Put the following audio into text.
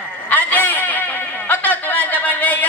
આજે अतो जुवान जवान रे।